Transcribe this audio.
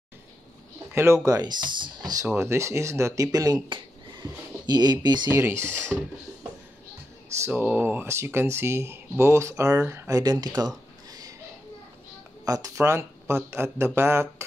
Hello guys, so this is the TP-Link EAP series. So as you can see, both are identical at front, but at the back.